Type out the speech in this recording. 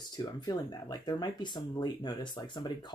Too. I'm feeling that. Like there might be some late notice, like somebody